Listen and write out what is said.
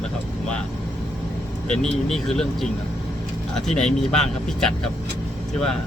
นะครับผมว่า แต่นี่คือเรื่องจริงครับ ที่ไหนมีบ้างครับพิกัดครับ ที่ว่า